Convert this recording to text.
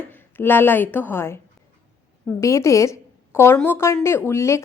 লালায়িত হয়। বেদের কর্মকাণ্ডে উল্লেখ।